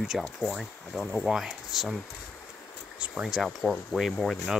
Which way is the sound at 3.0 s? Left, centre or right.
Centre.